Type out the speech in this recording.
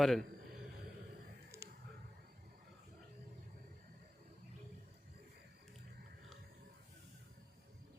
পারেন।